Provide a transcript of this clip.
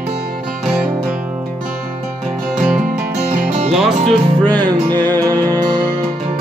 Lost a friend there.